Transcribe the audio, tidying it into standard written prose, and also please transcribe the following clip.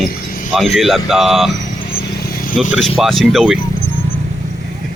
Angle at no trespassing daw eh.